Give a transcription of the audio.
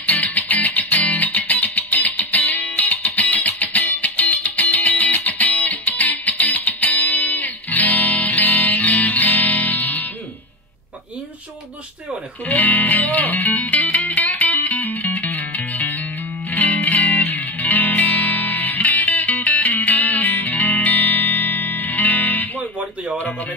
うん。まあ、印象としてはね、フロントは、まあ、割と柔らかめ。